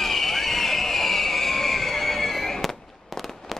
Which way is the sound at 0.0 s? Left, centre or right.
Centre.